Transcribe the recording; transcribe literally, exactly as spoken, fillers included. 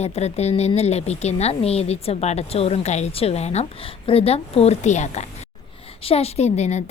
ക്ഷേത്രത്തിൽ നിന്ന് ലഭിക്കുന്ന നേദിച്ച പടച്ചോറും കഴിച്ചു വേണം വ്രതം പൂർത്തിയാക്കാൻ. ഷഷ്ഠി ദിനത്തിൽ.